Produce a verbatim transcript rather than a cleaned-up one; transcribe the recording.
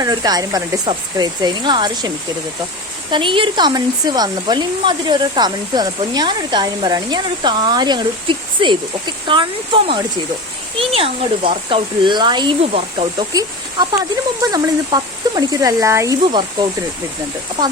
ഒരു കാര്യം പറഞ്ഞിട്ട് സബ്സ്ക്രൈബ് ചെയ്ത് നിങ്ങൾ ആരും ക്ഷമിക്കരുത് കേട്ടോ. കാരണം ഈ ഒരു കമന്റ്സ് വന്നപ്പോൾ, അല്ലെങ്കിൽ ഇമാതിരി ഓരോ കമന്റ്സ് വന്നപ്പോൾ ഞാനൊരു കാര്യം പറയാണ്. ഞാനൊരു കാര്യം അങ്ങോട്ട് ഫിക്സ് ചെയ്തു, ഓക്കെ, കൺഫേം അങ്ങോട്ട് ചെയ്തു. ഇനി അങ്ങോട്ട് workout, live workout, okay. അപ്പൊ അതിനു മുമ്പ് നമ്മൾ ഇന്ന് പത്ത് മണിക്കൊരു ലൈവ് വർക്കൗട്ട് വരുന്നുണ്ട്. അപ്പൊ.